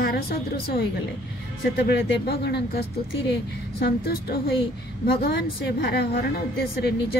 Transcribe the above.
ଭାର ସଦୃଶ ହୋଇଗଲେ। ସେତେବେଳେ ଦେବଗଣଙ୍କ ସ୍ତୁତିରେ ସନ୍ତୁଷ୍ଟ ହୋଇ ଭଗବାନ ସେ ଭାର ହରଣ ଉଦ୍ଦେଶ୍ୟରେ ନିଜ।